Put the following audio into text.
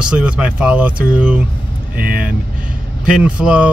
Mostly with my follow through and pin flow.